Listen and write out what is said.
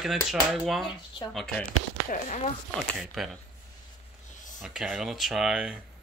Can I try one? Yeah, sure. Okay. Sure, Emma. Okay, espérate. Okay, I'm gonna try.